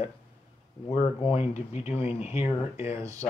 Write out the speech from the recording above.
We're going to be doing here is